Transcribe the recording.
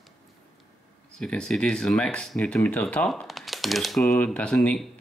So you can see this is the max Newton meter of torque. If your screw doesn't need